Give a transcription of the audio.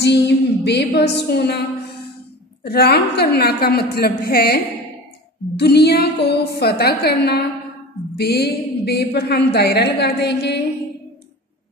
Gym बेबस होना। राम करना का मतलब है दुनिया को फतह करना। बे पर हम दायरा लगा देंगे।